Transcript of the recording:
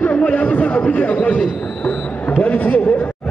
Ya fi son a guje a kwashe. Ya ji ciwo ko?